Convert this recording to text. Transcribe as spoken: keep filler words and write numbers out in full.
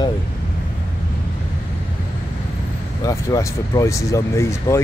We'll have to ask for prices on these bikes.